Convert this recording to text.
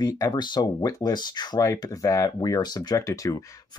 The ever so witless tripe that we are subjected to.